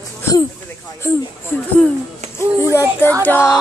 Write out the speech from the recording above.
Who let the dog?